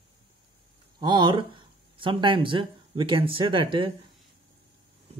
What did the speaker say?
Or sometimes we can say that.